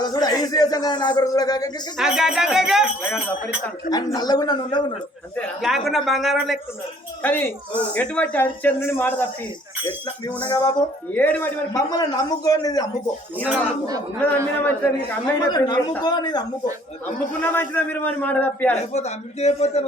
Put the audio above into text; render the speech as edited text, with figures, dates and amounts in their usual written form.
చూడు, ఐసు చేసాం కానీ నాకు చూడక. అగ్గ, అగ్గ, అగ్గ, అగ్గ. ఆయన నల్లగున్నా నుల్లగున్నాడు. అంతేనా? లేకుండా బంగారం లెక్కున్నాడు. కానీ ఎటువంటి హరిశ్చంద్రుని మాట తప్పి ఎట్లా మేము ఉన్నాగా బాబు? ఏడు వాటి వరకు మమ్మల్ని నమ్ముకో, నీది అమ్ముకో. ఉన్నది అమ్మినా మంచిదా, మీకు అమ్మైనా పెళ్లి చేస్తా. నమ్ముకో, నీది అమ్ముకో. అమ్ముకున్నా మంచిదా, మీరు మరి మాట తప్పియాలి. లేకపోతే అమ్మితే అయిపోతే.